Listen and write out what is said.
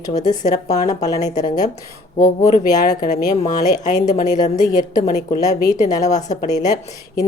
சிறப்பான பலனை தருங்க. ஒவ்வொரு வியாழக்கிழமையும் மாலை 5 மணிலேருந்து 8 மணிக்குள்ளே வீட்டு நிலவாசப்படியில்.